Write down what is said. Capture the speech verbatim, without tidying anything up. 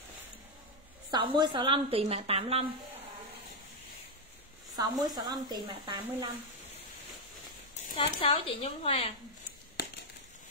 sáu mươi sáu mươi lăm tùy mã tám mươi lăm. sáu mươi sáu mươi lăm tùy mã tám mươi lăm. Sáu mươi sáu chị Nhung Hoàng.